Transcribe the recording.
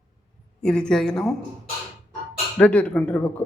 ಈ ರೀತಿಯಾಗಿ ನಾವು ರೆಡಿ ಇಟ್ಕೊಂಡಿರ್ಬೇಕು.